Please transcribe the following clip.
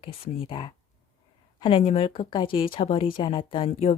좋겠습니다. 하나님을 끝까지 저버리지 않았던.